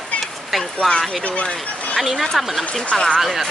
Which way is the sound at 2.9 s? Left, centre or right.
Left.